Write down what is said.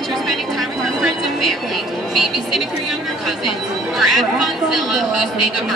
Spending time with her friends and family, babysitting her younger cousins, or at Funzilla hosting a